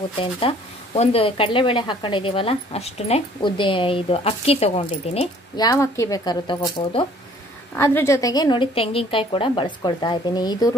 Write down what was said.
ಅಂತ ಒಂದು ಕಡಲೆಬೇಳೆ ಹಾಕ್ಕೊಂಡಿದ್ದೀವಲ್ಲ ಅಷ್ಟನ್ನೇ ಇದು ಅಕ್ಕಿ ತೊಗೊಂಡಿದ್ದೀನಿ. ಯಾವ ಅಕ್ಕಿ ಬೇಕಾದ್ರೂ ತೊಗೋಬೋದು. ಅದ್ರ ಜೊತೆಗೆ ನೋಡಿ ತೆಂಗಿನಕಾಯಿ ಕೂಡ ಬಳಸ್ಕೊಳ್ತಾ ಇದ್ದೀನಿ. ಇದು.